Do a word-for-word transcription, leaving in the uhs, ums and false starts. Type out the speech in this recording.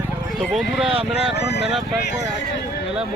তো বন্ধুরা, আমরা এখন মেলা প্রাঙ্গণে আছি। মেলা।